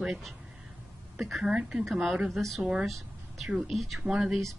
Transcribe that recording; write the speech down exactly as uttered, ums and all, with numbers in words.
Switch, the current can come out of the source through each one of these.